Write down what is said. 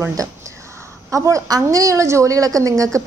ഉണ്ട്. അപ്പോൾ അങ്ങനെയുള്ള ജോലികളൊക്കെ നിങ്ങൾക്ക്.